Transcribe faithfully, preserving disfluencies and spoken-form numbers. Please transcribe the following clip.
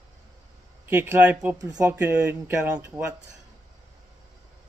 Qui éclaire pas plus fort qu'une quarante watts.